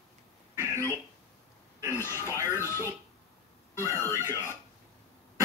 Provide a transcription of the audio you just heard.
And inspired America.